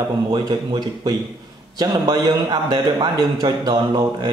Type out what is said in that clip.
16.1.2។ អញ្ចឹងដើម្បីយើង update វាបានយើងចុច download.